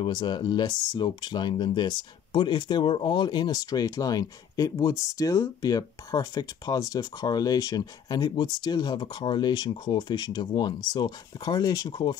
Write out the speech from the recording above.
There was a less sloped line than this. But if they were all in a straight line, it would still be a perfect positive correlation, and it would still have a correlation coefficient of 1. So the correlation coefficient